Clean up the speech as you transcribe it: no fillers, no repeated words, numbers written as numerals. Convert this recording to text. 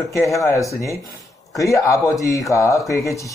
그렇게 행하였으니 그의 아버지가 그에게.